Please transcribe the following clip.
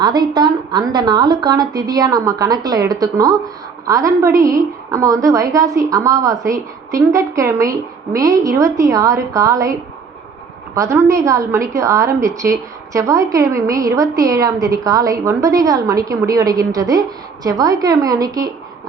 அதைத்தான் அந்த நாளுக்கான திதியாக நம்ம கணக்கில் எடுத்துக்கணும். அதன்படி நம்ம வைகாசி அமாவாசை திங்கட்கிழமை மே 26 காலை 11:15 மணிக்கு ஆரம்பித்து செவ்வாய்க்கிழமை மே 27ஆம் தேதி காலை 9:15 மணிக்கு முடிவடைகின்றது. செவ்வாய்க்கிழமை அன்னைக்கு.